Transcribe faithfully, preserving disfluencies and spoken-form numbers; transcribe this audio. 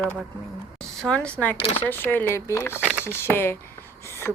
Bakmayın. Sonrasında arkadaşlar, şöyle bir şişe su.